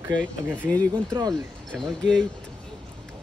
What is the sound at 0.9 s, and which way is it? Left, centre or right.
Speech, centre.